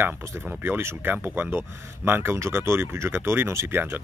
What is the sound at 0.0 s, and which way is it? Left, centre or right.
Speech, right.